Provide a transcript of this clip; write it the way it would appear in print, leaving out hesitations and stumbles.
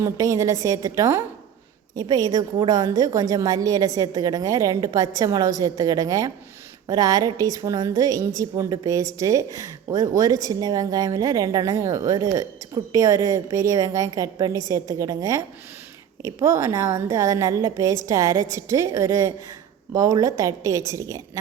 முட்டையும் இதில் சேர்த்துட்டோம். இப்போ இது கூட வந்து கொஞ்சம் மல்லி இலை சேர்த்துக்கிடுங்க. 2 பச்சை மிளகு சேர்த்துக்கிடுங்க. ஒரு அரை டீஸ்பூன் வந்து இஞ்சி பூண்டு பேஸ்ட்டு, ஒரு சின்ன வெங்காயம் இல்லை ரெண்டெண்ணம் ஒரு குட்டியாக ஒரு பெரிய வெங்காயம் கட் பண்ணி சேர்த்துக்கிடுங்க. இப்போது நான் வந்து அதை நல்ல பேஸ்ட்டை அரைச்சிட்டு ஒரு பவுலில் தட்டி வச்சுருக்கேன்.